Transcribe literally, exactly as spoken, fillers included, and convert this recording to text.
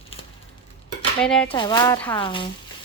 ไม่แน่ใจว่าทาง